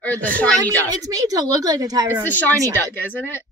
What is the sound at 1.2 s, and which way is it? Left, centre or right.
A woman's voice, centre.